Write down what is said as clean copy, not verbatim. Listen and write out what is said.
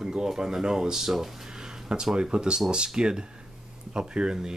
And go up on the nose, so that's why we put this little skid up here in the